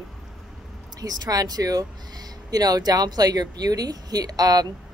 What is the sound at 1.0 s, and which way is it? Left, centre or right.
Speech, right.